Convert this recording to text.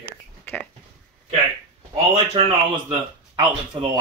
Here. Okay. Okay. All I turned on was the outlet for the light.